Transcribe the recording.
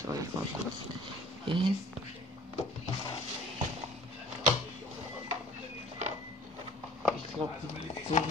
Schau ich mal kurz hin. Ich glaube,